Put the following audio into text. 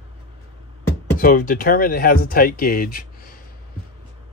So we've determined it has a tight gauge.